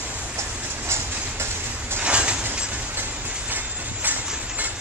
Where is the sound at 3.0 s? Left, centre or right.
Right.